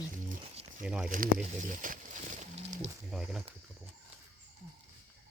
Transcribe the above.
สี่น้อยๆก็มีเลยเดี๋ยว อุ้ยน้อยๆกำลังขึ้นครับผม